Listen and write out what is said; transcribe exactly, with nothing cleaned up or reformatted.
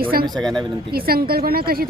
एवढं मी सगळ्यांना विनंती ही करतो. संकल्पना कशी?